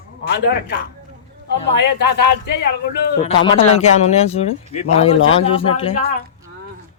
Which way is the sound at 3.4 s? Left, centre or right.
Centre.